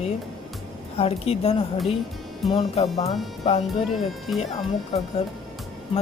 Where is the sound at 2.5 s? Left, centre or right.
Left.